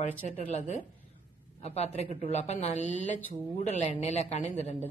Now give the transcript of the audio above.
കുഴച്ചിട്ടുള്ളത്. അപ്പോൾ അത്രേ കിട്ടുള്ളൂ. അപ്പം നല്ല ചൂടുള്ള എണ്ണയിലേക്കാണ് ഇതിടേണ്ടത്.